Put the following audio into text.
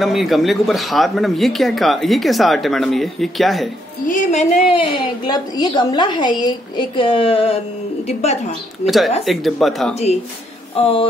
Madam ये गमले के ऊपर हाथ, मैडम ये कैसा आर्ट है मैडम, ये क्या है? ये मैंने ये गमला है, ये एक डिब्बा था। अच्छा, एक डिब्बा था जी। और।